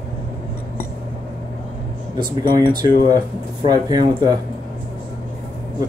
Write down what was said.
This will be going into a fry pan with